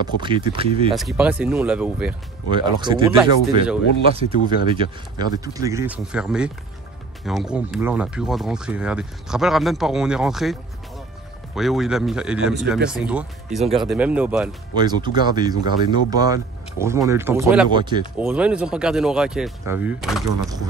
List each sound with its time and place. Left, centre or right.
0.0 s speech: centre
0.9 s speech: centre
2.5 s speech: centre
4.6 s speech: centre
18.2 s speech: centre